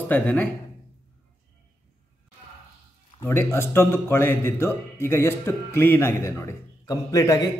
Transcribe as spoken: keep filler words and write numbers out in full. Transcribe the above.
ಇದ್ದೇನೆ ನೋಡಿ, ಅಷ್ಟೊಂದು ಕೊಳೆ ಇದ್ದಿದ್ದು ಈಗ ಎಷ್ಟು ಕ್ಲೀನ್ ಆಗಿದೆ ನೋಡಿ, ಕಂಪ್ಲೀಟಾಗಿ.